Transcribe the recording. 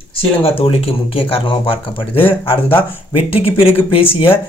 ஸ்ரீலங்கா தோல்விக்கு முக்கிய காரணமாக பார்க்கப்படுது. அடுத்ததாக வெற்றிக்கு பிறகு பேசிய